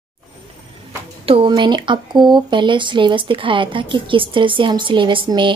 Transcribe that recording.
तो मैंने आपको पहले सिलेबस दिखाया था कि किस तरह से हम सिलेबस में।